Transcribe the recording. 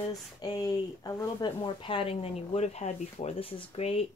Is a little bit more padding than you would have had before. This is great.